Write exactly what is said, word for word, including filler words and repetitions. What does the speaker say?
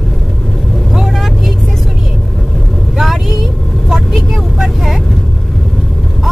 थोड़ा ठीक से सुनिए, गाड़ी चालीस के ऊपर है।